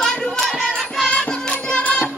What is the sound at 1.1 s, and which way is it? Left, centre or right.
Music, centre.